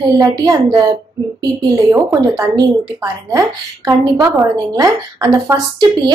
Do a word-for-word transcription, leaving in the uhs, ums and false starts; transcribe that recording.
இல்லாட்டி அந்த பிபிலையோ கொஞ்சம் தண்ணி ஊற்றி பாருங்கள். கண்டிப்பாக குழந்தைங்கள அந்த ஃபஸ்ட்டு பியை.